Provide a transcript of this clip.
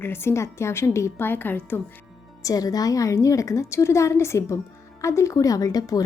ഡ്രസ്സിന്റെ അത്യാവശ്യം ഡീപ്പായ കഴുത്തും ചെറുതായി അഴിഞ്ഞു കിടക്കുന്ന ചുരിദാറിന്റെ സിബും അതിൽ കൂടി അവളുടെ.